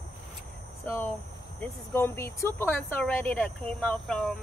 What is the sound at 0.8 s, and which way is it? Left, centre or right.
Speech, centre.